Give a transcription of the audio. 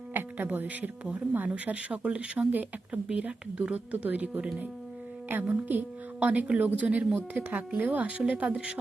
একটা বয়সের পর মানুষ আর সকলের সঙ্গে একটা বিরাট দূরত্ব তৈরি করে নেয়। এমনকি অনেক লোকজনের মধ্যে থাকলেও আসলে তাদের।